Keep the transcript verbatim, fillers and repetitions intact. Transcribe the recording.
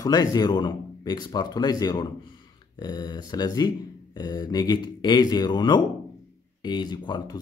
ኡ ላይ ዜሮ ነው። በ x part ኡ ላይ ዜሮ ነው። ስለዚህ negative a zero ነው። A is equal to